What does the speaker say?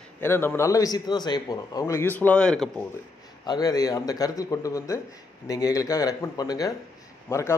ஏன்னா நம்ம நல்ல விஷயத்தை தான் செய்ய போகிறோம், அவங்களுக்கு யூஸ்ஃபுல்லாக தான் இருக்க போகுது. ஆகவே அதை அந்த கருத்தில் கொண்டு வந்து நீங்கள் எங்களுக்காக ரெக்கமெண்ட் பண்ணுங்கள். மறக்காம.